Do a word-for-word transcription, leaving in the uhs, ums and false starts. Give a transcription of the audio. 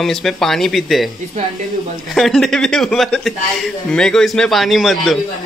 हम इसमें पानी पीते हैं. इसमें अंडे भी उबालते हैं. अंडे भी उबालते. मेरे को इसमें पानी मत दो.